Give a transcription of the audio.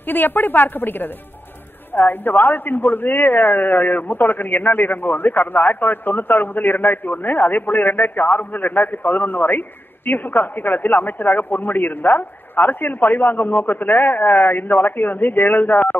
இது எப்படி பார்க்கப்படுகிறது? இந்த வாதத்தின் பொழுது மூத்த வழக்கறிஞர் என்எல் இளங்கோ வந்து கடந்த 1996 முதல் 2001, அதே போல 2006 முதல் 2011 வரை திமுக ஆட்சி காலத்தில் அமைச்சராக பொன்முடி இருந்தார். அரசியல் பழிவாங்கும் நோக்கத்துல இந்த வழக்கை வந்து ஜெயலலிதா